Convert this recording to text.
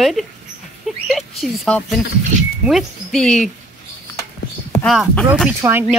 She's helping with the ropey twine.